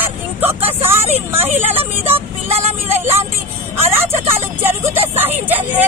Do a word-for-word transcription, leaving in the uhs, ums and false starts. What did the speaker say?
ఇంకొకసారి మహిళల మీద, పిల్లల మీద ఇలాంటి అరాచకాలు జరిగితే సహించలేదు.